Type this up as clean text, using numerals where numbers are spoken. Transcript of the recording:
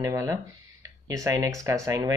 वाला, ये sine x का साइन वाई।